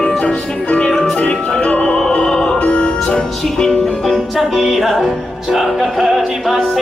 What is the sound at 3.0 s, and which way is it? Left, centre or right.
Music, left.